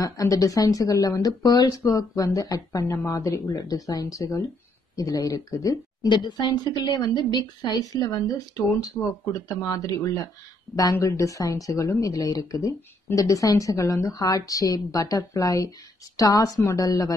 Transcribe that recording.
அந்த டிசைன்ஸுகள்ல வந்து pearls work வந்து ஆட் பண்ண மாதிரி உள்ள டிசைன்ஸுகள் இதுல இருக்குது. இந்த டிசைன்ஸுகளே வந்து பிக் சைஸ்ல வந்து ஸ்டோன்ஸ் ஒர்க் கொடுத்த மாதிரி உள்ள பேங்கிள் டிசைன்ஸுகளும் இதுல இருக்குது. இந்த டிசைன்ஸுகள் வந்து heart shape, butterfly, stars மாடல்ல.